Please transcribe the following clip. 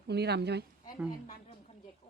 พรุ่งนี้รำใช่ไหม อืม